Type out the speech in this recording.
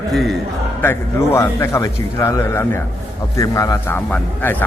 ที่ได้รู้ว่าได้เข้าไปชิงชนะเลิศแล้วเนี่ยเราเตรียมงานมา3 วันไอ้